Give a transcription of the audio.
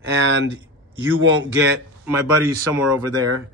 And you won't get, my buddy's somewhere over there.